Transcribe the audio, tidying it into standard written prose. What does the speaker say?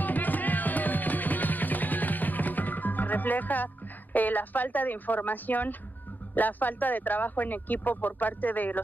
Refleja la falta de información, la falta de trabajo en equipo por parte de los